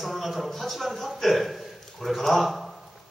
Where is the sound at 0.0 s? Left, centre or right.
Centre.